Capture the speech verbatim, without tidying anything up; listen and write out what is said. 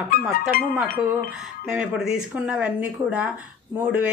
మొత్తము మాకు మేము ఇప్పుడు తీసుకున్నవన్నీ కూడా మూడు వేలు.